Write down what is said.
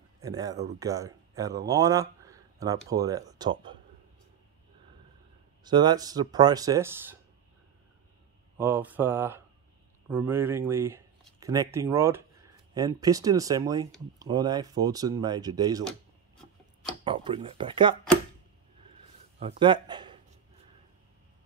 And out it'll go out of the liner, and I pull it out the top. So that's the process of removing the connecting rod and piston assembly on a Fordson Major diesel. I'll bring that back up like that.